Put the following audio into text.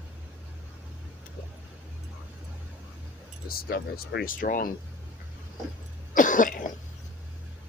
This stuff is pretty strong.